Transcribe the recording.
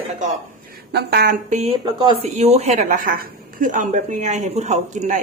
แล้วก็น้ำตาลปี๊บแล้วก็ซีอิ๊วแค่นั้นแหละค่ะ คืออ่อมแบบง่ายๆให้ผู้เฒ่ากินได้